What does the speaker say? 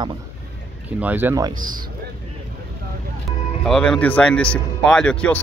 Mano. Que nós é nós. Tava vendo o design desse palio aqui, ó. Os